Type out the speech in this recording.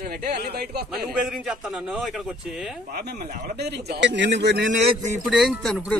అన్ని బయటకు వస్తాయి. నువ్వు బెదిరించేస్తా నన్ను ఇక్కడికి వచ్చి. బాబు మిమ్మల్ని ఎవరు బెదిరించారు? నేను ఇప్పుడు ఏం ఇస్తాను ఇప్పుడు.